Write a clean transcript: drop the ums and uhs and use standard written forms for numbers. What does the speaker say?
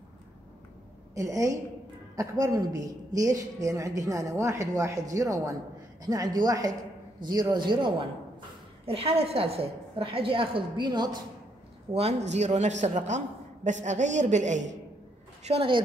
ال A أكبر من B، ليش؟ لأنه عندي هنا 1 1 0 1، هنا عندي 1 0 0 1. الحالة الثالثة راح أجي أخذ B not 1 0 نفس الرقم بس أغير بال A. شلون أغير؟